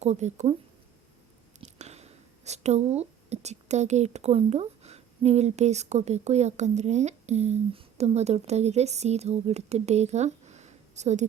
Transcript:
ಬೇಯಿಸ್ಕೋಬೇಕು. ಸ್ಟವ್ ಚಿಕ್ಕದಾಗೆ ಇಟ್ಕೊಂಡು ನೀವಿಲ್ಲಿ ಬೇಯಿಸ್ಕೋಬೇಕು, ಯಾಕಂದರೆ ತುಂಬ ದೊಡ್ಡದಾಗಿದೆ ಸೀದು ಹೋಗ್ಬಿಡುತ್ತೆ ಬೇಗ. ಸೊ ಅದಕ್ಕೆ.